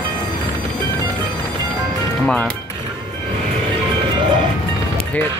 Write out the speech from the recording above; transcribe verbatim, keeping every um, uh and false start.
Come on. Hit.